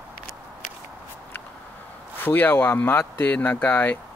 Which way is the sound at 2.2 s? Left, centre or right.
Left.